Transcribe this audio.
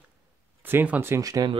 10 von 10 Sternen.